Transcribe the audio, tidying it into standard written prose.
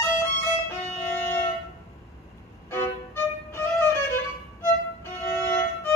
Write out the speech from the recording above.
(no speech)